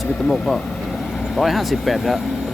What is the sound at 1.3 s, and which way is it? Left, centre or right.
Speech, centre.